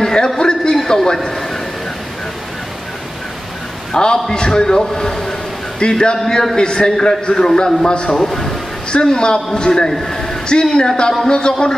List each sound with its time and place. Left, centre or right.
0.0 s a sound: left
0.8 s a man's voice: centre
3.9 s a man's voice: left
5.8 s a man's voice: left
6.1 s a man's voice: centre; by 8.2 s left
8.2 s a man's voice: centre
9.0 s a man's voice: left
9.8 s a man's voice: centre
10.5 s a man's voice: left